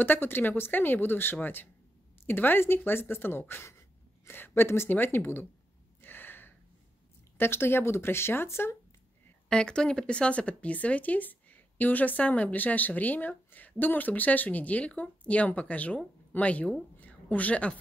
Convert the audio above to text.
Вот так вот тремя кусками я буду вышивать. И два из них влазят на станок. Поэтому снимать не буду. Так что я буду прощаться. А кто не подписался, подписывайтесь. И уже в самое ближайшее время, думаю, что в ближайшую недельку я вам покажу мою уже